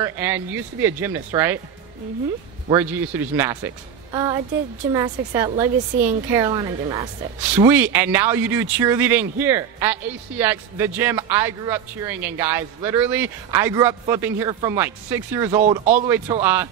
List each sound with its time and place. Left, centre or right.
0.0 s a woman's voice: centre
2.7 s a woman's voice: centre
15.6 s a woman's voice: centre
15.9 s a woman's voice: centre